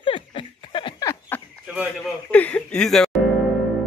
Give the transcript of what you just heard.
C'est bon, c'est bon. Ici, c'est.